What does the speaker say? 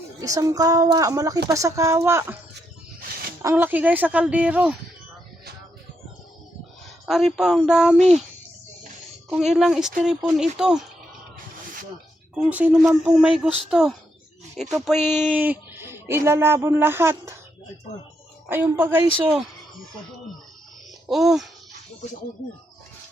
Isang kawa, malaki pa sa kawa. Ang laki guys sa kaldero. Ari pa, ang dami. Kung ilang istiripon ito. Kung sino man pong may gusto. Ito po'y ilalabon lahat. Ayun pa guys, oh. Oh.